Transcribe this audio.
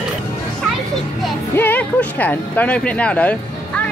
Can I keep this? Yeah, of course you can. Don't open it now though.